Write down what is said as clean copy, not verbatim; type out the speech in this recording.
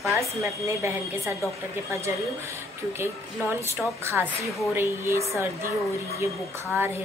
पास। मैं अपने बहन के साथ डॉक्टर के पास जा रही हूँ क्योंकि नॉन स्टॉप खांसी हो रही है, सर्दी हो रही है, बुखार है।